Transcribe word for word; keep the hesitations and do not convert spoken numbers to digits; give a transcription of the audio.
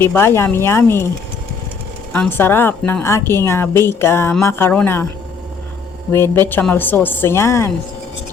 Diba? Yummy yummy. Ang sarap ng aking uh, bake uh, macarona with bechamel sauce. Ayan.